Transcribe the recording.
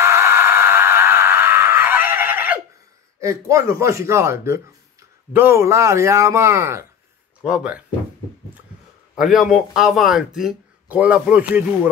E quando faccio caldo, do l'aria a mare. Vabbè, andiamo avanti con la procedura.